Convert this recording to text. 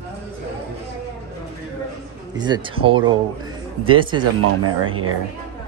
This is a total, this is a moment right here.